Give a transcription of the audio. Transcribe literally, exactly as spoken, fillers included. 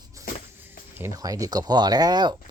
เห็นหอยดิบก็พอแล้ว